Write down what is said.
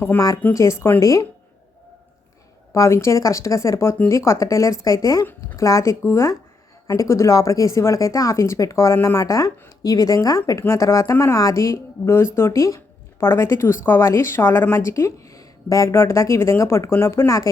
ఒక మార్కింగ్ చేసుకోండి. పావించి అయితే కరెక్ట్గా సరిపోతుంది. కొత్త టైలర్స్కి అయితే క్లాత్ ఎక్కువగా అంటే కొద్ది లోపలికి వేసే వాళ్ళకైతే హాఫ్ ఇంచ్ పెట్టుకోవాలన్నమాట. ఈ విధంగా పెట్టుకున్న తర్వాత మనం ఆది బ్లౌజ్ తోటి పొడవైతే చూసుకోవాలి. షోల్డర్ మధ్యకి బ్యాక్ డాట్ దాకా ఈ విధంగా పట్టుకున్నప్పుడు నాకు.